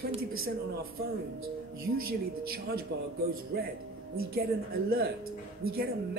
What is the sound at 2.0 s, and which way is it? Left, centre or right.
Speech, right.